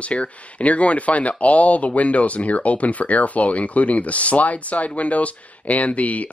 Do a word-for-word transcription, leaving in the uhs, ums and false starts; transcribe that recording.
Here, and you're going to find that all the windows in here open for airflow, including the slide side windows and the